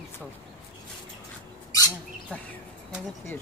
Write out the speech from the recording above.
Так,